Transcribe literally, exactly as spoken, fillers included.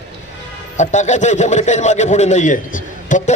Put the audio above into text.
हा टाकायचा, याच्यामध्ये काहीच मागे पुढे नाहीये फक्त.